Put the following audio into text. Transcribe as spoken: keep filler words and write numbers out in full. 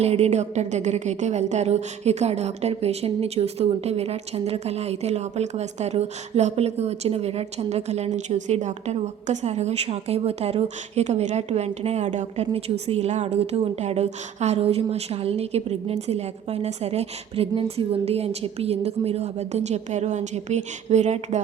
Lady doctor దగ్గరికి అయితే వెళ్తారు. ఇక ఆ డాక్టర్ పేషెంట్ని చూస్తూ ఉంటే విరాట్ చంద్రకళ అయితే లోపలికి వస్తారు. లోపలికి వచ్చిన విరాట్ చంద్రకళను చూసి డాక్టర్ ఒక్కసారిగా షాక్ అయిపోతారు. ఇక విరాట్ వెంటనే ఆ డాక్టర్ని చూసి ఇలా అడుగుతూ ఉంటాడు, ఆ రోజు మా శాలినికి ప్రెగ్నెన్సీ లేకపోయినా సరే ప్రెగ్నెన్సీ ఉంది అని చెప్పి ఎందుకు మీరు అబద్ధం చెప్పారు అని చెప్పి విరాట్.